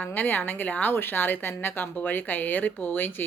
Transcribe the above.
അങ്ങനെയാണെങ്കിൽ ആ ഉഷാറിൽ തന്നെ കമ്പ് വഴി കയറി പോവുകയും ചെയ്യും.